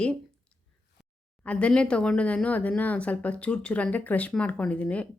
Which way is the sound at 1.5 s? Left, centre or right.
Left.